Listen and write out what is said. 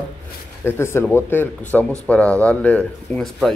Este es el bote, el que usamos para darle un spray.